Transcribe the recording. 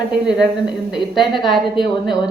ഇട്ടതിന്റെ കാര്യത്തിൽ ഒന്ന്.